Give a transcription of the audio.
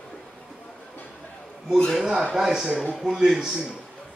Mo lè ń advice ẹ̀ openly nsìn.